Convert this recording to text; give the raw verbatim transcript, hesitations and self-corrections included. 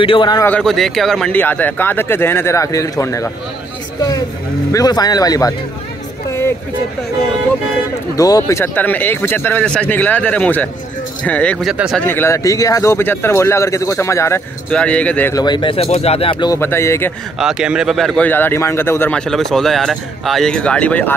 Video बनाना, अगर कोई देख के अगर मंडी आता है, कहाँ तक के ध्यान है तेरा आखिरी आखिरी छोड़ने का? बिल्कुल फाइनल वाली बात। एक पिचहत्तर, दो पिचहत्तर। दो पिचहत्तर में एक पिचहत्तर में से सच निकला था तेरे मुंह से, एक पचहत्तर सच निकला था। ठीक है यार, दो पचहत्तर बोल रहा, अगर किसी को समझ आ रहा है तो यार ये कि देख लो भाई, पैसे बहुत ज़्यादा हैं, आप लोगों को पता ही है कि आ, कैमरे पे भी हर कोई ज़्यादा डिमांड करता है। उधर माशाल्लाह भाई सौदा यार है। आ, ये कि गाड़ी भाई।